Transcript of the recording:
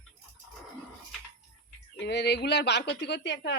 এবারে রেগুলার বার করতে করতে একটা।